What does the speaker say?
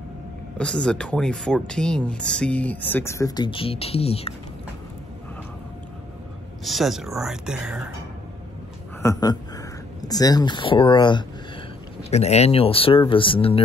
This is a 2014 C650 GT. Says it right there. It's in for an annual service in the near.